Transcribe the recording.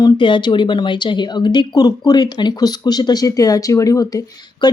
तिळाची वडी बनवायची आहे. अगदी कुरकुरीत आणि खुसखुशीत अशी तिळाची वडी होते.